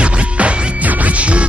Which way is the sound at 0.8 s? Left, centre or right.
Right.